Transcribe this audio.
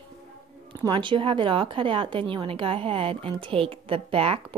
Once you have it all cut out, then you want to go ahead and take the back